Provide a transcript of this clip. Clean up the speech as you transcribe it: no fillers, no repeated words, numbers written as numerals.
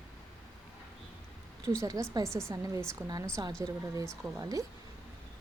చూసారుగా, స్పైసెస్ అన్నీ వేసుకున్నాను. సాజీర కూడా వేసుకోవాలి.